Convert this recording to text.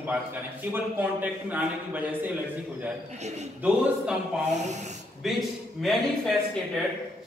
बात करें, केवल कांटेक्ट में आने की वजह से एलर्जिक हो जाए। Those compound which manifested.